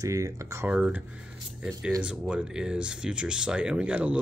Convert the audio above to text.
A card. It is what it is. Future Sight. And we got a little.